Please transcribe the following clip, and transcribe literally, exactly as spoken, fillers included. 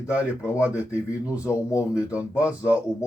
Далі провадити війну за умовний Донбас, за умовний.